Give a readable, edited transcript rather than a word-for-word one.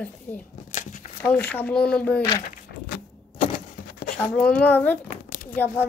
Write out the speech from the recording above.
Göstereyim. Onun şablonu böyle. Şablonu alıp yapabilirsiniz.